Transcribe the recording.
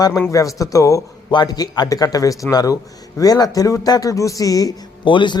Farming వ్యవస్థతో వాటికి అడ్డుకట్ట వేస్తున్నారు. వీళ్ళ తెలివితేటలు చూసి పోలీసులు.